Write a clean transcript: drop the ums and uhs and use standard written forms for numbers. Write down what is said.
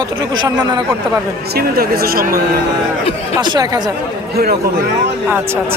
কতটুকু সম্মাননা করতে পারবেন? সীমিত কিছু সম্মান। 500 1000 ওই রকমই। আচ্ছা।